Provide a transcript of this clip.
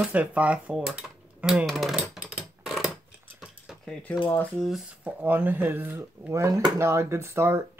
Let's say 5-4. I mean, okay, 2 losses on his win. Not a good start.